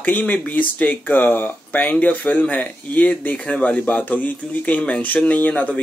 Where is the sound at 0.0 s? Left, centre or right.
Left.